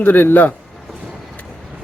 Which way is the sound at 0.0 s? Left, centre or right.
Left.